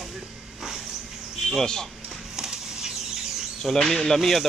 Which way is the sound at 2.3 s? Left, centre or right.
Centre.